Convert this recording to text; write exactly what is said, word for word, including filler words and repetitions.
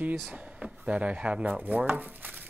That I have not worn.